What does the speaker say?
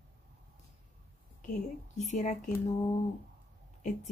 Que quisiera que no existiera.